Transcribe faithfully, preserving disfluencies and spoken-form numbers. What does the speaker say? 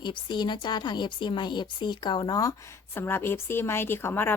FC เนาะจ้าทาง FC ใหม่ FC เก่าเนาะสำหรับ FC ใหม่ที่เขามารับ